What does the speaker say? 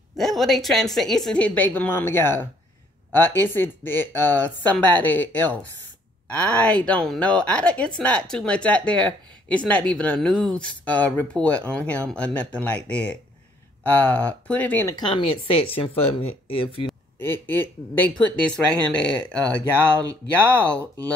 That's what they trying to say. Is it his baby mama, y'all? Is it somebody else? I don't know. It's not too much out there. It's not even a news report on him or nothing like that. Put it in the comment section for me if you. They put this right here that y'all.